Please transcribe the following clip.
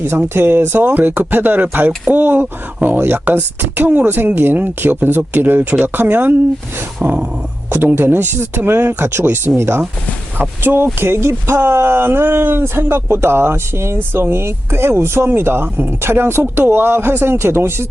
이 상태에서 브레이크 페달을 밟고 약간 스틱형으로 생긴 기어 변속기를 조작하면 구동되는 시스템을 갖추고 있습니다. 앞쪽 계기판은 생각보다 시인성이 꽤 우수합니다. 차량 속도와 회생 제동